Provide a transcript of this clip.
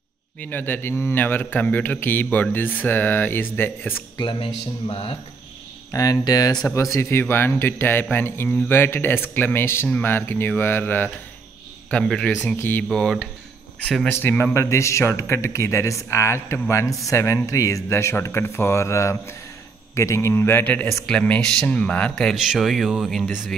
We know that in our computer keyboard this is the exclamation mark, and suppose if you want to type an inverted exclamation mark in your computer using keyboard, so you must remember this shortcut key, that is Alt 173 is the shortcut for getting inverted exclamation mark. I will show you in this video.